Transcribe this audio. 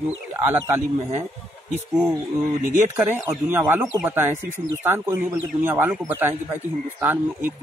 जो आला तालीम में है, इसको निगेट करें और दुनिया वालों को बताएं, सिर्फ हिंदुस्तान को नहीं बल्कि दुनिया वालों को बताएं कि भाई कि हिंदुस्तान में एक।